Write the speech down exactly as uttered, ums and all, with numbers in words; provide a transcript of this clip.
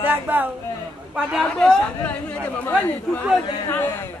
Dàgbà o, pàdàgbò, wọ́n ní kúkú òjijì o.